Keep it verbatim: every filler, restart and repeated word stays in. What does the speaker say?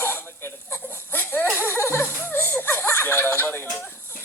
ജയറാം പറയില്ലേ?